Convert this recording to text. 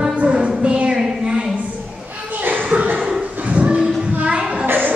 Rapunzel was very nice. He climbed a